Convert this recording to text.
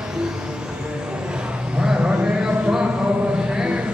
All right, RJ up front, followed by Shannon.